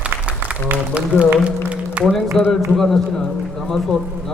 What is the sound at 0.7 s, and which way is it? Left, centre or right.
Speech, right.